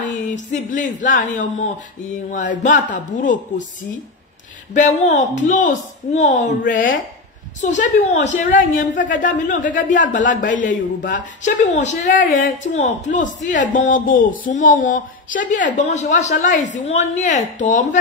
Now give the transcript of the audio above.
Siblings, láàrin ọmọ ìwọ̀n ẹ̀gbọ́n àtàbúrò, kò sí bẹ́ẹ̀. Wọn close, wọn ọ̀rẹ́. So ṣé bí wọn ṣe rẹ́ yẹn, mo fẹ́ kẹ́ dá mi lóhùn gẹ́gẹ́ bí àgbàlagbà ilẹ̀ Yorùbá, ṣé bí wọn ṣe rẹ́rẹ́ tí wọn close, tí ẹ̀gbọ́n wọn go súnmọ́ wọn, ṣé bí ẹ̀gbọ́n wọn ṣe wá ṣaláìsí, wọ́n ní ẹ̀tọ́? Mo fẹ́.